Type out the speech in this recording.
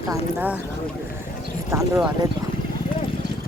कांदा, हे तांदूळ आलेत बा.